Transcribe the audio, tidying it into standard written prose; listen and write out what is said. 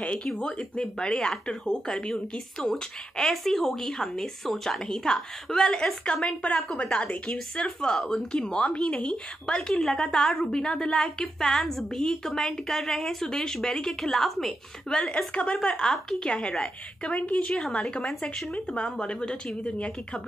है कि वो इतने बड़े एक्टर होकर भी उनकी सोच ऐसी होगी, हमने सोचा नहीं था। वेल, इस कमेंट पर आपको बता दें कि सिर्फ उनकी मॉम ही नहीं बल्कि लगातार रुबीना दिलैक के फैंस भी कमेंट कर रहे हैं सुदेश बेरी के खिलाफ में। वेल, इस खबर पर आपकी क्या है राय, कमेंट कीजिए हमारे कमेंट सेक्शन में। तमाम बॉलीवुड और टीवी दुनिया की खबरों।